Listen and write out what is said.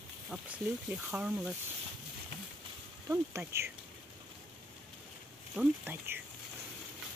Absolutely harmless. Don't touch. Don't touch.